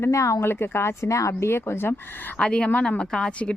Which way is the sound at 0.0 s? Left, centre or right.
Left.